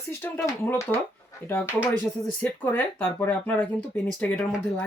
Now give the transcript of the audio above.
সিস্টেমটা মূলত এটা কোলবালিশের সাথে সেট করে তারপরে আপনারা কিন্তু পেনিসটাকে এটার মধ্যে।